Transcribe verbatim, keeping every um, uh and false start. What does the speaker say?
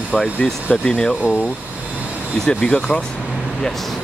By this thirteen year old, is it a bigger cross? Yes.